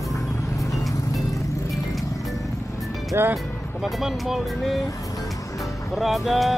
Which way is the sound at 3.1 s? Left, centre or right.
Right.